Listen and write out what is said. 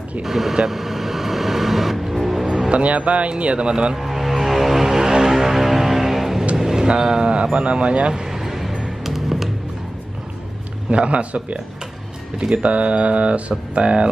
Dipencet. Ternyata ini ya teman-teman, apa namanya, nggak masuk ya. Jadi kita setel.